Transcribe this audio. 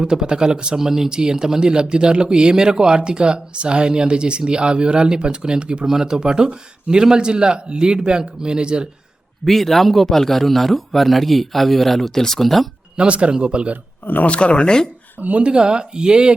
ప్రభుత్వ పథకాలకు సంబంధించి ఎంతమంది లబ్ధిదారులకు ఏ మేరకు ఆర్థిక సహాయాన్ని అందజేసింది, ఆ వివరాల్ని పంచుకునేందుకు ఇప్పుడు మనతో పాటు నిర్మల్ జిల్లా lead bank manager B Ram Gopal గారు ఉన్నారు. వారిని అడిగి ఆ వివరాలు తెలుసుకుందాం. నమస్కారం గోపాల్ గారు. నమస్కారం అండి. ముందుగా ఏ ఏ